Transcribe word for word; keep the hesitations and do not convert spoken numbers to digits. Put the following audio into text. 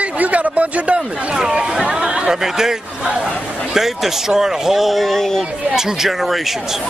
You got a bunch of dummies. I mean, they, they've destroyed a whole two generations.